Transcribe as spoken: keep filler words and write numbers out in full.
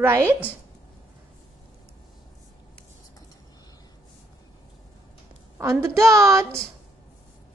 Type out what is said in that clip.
Right on the dot.